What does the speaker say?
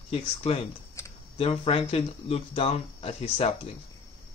He exclaimed. Then Franklin looked down at his sapling.